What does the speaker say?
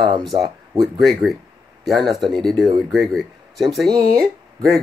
Arms with Gregory. You understand? He did it with Gregory. So him say, yeah, Gregory.